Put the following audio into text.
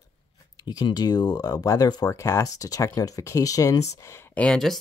You can do a weather forecast to check notifications and just